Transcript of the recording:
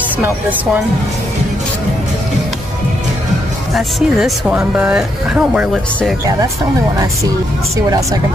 Smell this one. I see this one, but I don't wear lipstick. Yeah, that's the only one I see. See what else I can